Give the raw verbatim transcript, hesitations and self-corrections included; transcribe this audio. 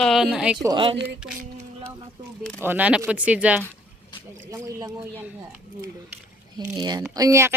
Na ay kuan. Diri kung law ng tubig. O nanapod si Ja. Langoy-langoy yan ha. Hindi. Ayan. Unya.